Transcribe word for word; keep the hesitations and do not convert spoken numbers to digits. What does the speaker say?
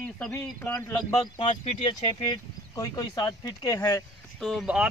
सभी प्लांट लगभग पाँच फीट या छः फीट, कोई कोई सात फीट के हैं। तो आप।